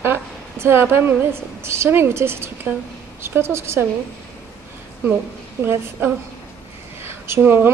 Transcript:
Ah, ça a l'air pas mauvais. J'ai jamais goûté ces trucs-là. Je sais pas trop ce que ça vaut. Bon, bref. Oh. Je me demande vraiment.